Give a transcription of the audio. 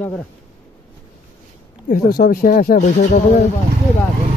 यस्तो सबै स्या स्या भइसक्यो तपाईँको। के भएको?